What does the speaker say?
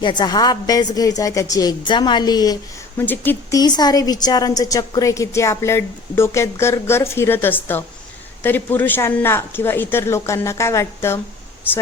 याचा हा अभ्यास घ्यायचा आहे, त्याची एक्झाम आली आहे. म्हणजे किती सारे विचारांचं चक्र आहे की जे आपल्या डोक्यात गर गर फिरत असतं. तरी पुरुषांना किंवा इतर लोकांना काय वाटतं?